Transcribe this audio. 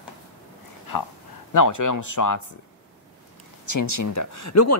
好，那我就用刷子，轻轻的。如果